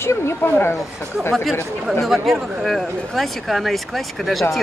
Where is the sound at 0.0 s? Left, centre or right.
Left.